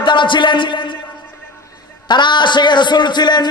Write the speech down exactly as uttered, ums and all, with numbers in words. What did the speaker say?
যারা ছিলেন তারা আশিকে রসুল ছিলেন।